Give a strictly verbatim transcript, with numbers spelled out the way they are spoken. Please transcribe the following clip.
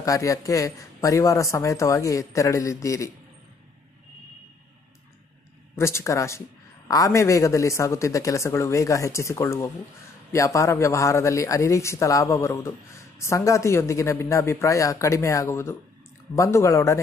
ಕಾರ್ಯಕ್ಕೆ ಪರಿವಾರ ಸಮೇತವಾಗಿ ತೆರಳಲಿದ್ದೀರಿ. ವೃಶ್ಚಿಕ ರಾಶಿ. ಆಮೆ ವೇಗದಲ್ಲಿ ಸಾಗುತ್ತಿದ್ದ ಕೆಲಸಗಳು ವೇಗ ಹೆಚ್ಚಿಸಿಕೊಳ್ಳುವವು. ವ್ಯಾಪಾರ ವ್ಯವಹಾರದಲ್ಲಿ ಅನಿರೀಕ್ಷಿತ ಲಾಭ ಬರುವುದು. ಸಂಗಾತಿಯೊಂದಿಗಿನ ಭಿನ್ನಾಭಿಪ್ರಾಯ ಕಡಿಮೆಯಾಗುವುದು. ಬಂಧುಗಳೊಡನೆ.